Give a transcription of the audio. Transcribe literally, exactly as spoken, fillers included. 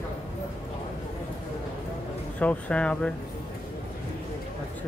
Shops हैं यहाँ पे। अच्छे।